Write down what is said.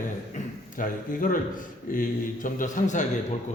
자, 이거를 좀 더 상세하게 볼 것.